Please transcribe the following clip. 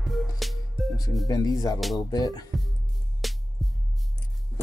I'm just going to bend these out a little bit.